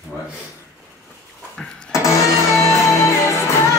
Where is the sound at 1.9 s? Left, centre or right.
Left.